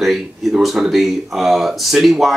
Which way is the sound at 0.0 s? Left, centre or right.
Centre.